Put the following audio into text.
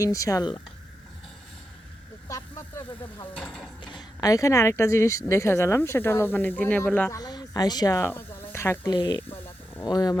ইনশাল্লাহ। তাপমাত্রাটা ভালো লাগতেছে। আর এখানে আরেকটা জিনিস দেখা গেলাম, সেটা হলো মানে দিনের বেলা আয়সা থাকলে।